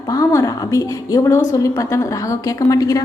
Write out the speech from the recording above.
பாவம் அபி எவ்வளோ சொல்லி பார்த்தாலும் ராகவ் கேட்க மாட்டேங்கிறாங்க.